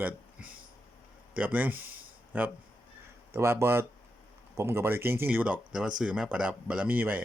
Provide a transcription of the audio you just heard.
ด เติบหนึง ครับ แต่ว่าบ่ ผมก็บ่ได้เก่งชิงหลิวดอก แต่ว่าซื้อมาประดับบารมีไว้